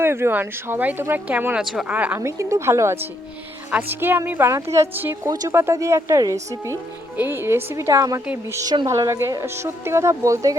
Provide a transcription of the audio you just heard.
Everyone, সবাই তোমরা কেমন আছো? আর আমি কিন্তু ভালো আছি। আজকে আমি বানাতে যাচ্ছি কচু পাতা দিয়ে একটা রেসিপি। এই রেসিপিটা আমাকে ভীষণ ভালো লাগে। সত্যি কথা বলতে।